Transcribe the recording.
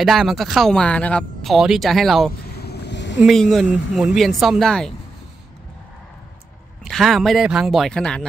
ได้มันก็เข้ามานะครับ พอที่จะให้เรา มีเงินหมุนเวียนซ่อมได้ ถ้าไม่ได้พังบ่อยขนาดนั้น